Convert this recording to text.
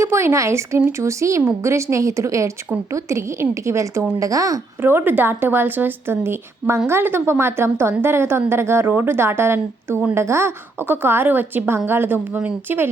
పోయిన ఐస్ క్రీమ్ని చూసి ఈ ముగ్గురు స్నేహితులు ఏడ్చుకుంటూ తిరిగి ఇంటికి వెళ్తూ ఉండగా రోడ్డు దాటవలసి వస్తుంది. బంగాళదుంప మాత్రం తొందరగా తొందరగా రోడ్డు దాటాలంటూ ఉండగా ఒక కారు వచ్చి బంగాళదుంప నుంచి.